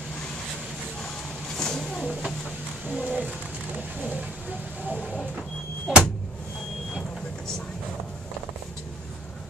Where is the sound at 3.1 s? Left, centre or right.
Right.